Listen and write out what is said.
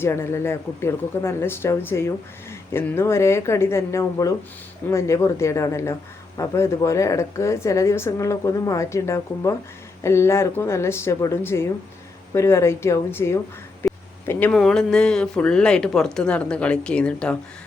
ആണല്ലോ അല്ലേ? കുട്ടികൾക്കൊക്കെ നല്ല ഇഷ്ടമാവും ചെയ്യും. എന്നും ഒരേ കടി തന്നെ ആകുമ്പോഴും വലിയ പൊറുതികേടാണല്ലോ. അപ്പോൾ ഇതുപോലെ ഇടയ്ക്ക് ചില ദിവസങ്ങളിലൊക്കെ ഒന്ന് മാറ്റി ഉണ്ടാക്കുമ്പോൾ എല്ലാവർക്കും നല്ല ഇഷ്ടപ്പെടും ചെയ്യും, ഒരു വെറൈറ്റി ആവും ചെയ്യും. പിന്നെ മോളിന്ന് ഫുള്ളായിട്ട് പുറത്ത് നടന്ന് കളിക്കുന്നു കേട്ടോ.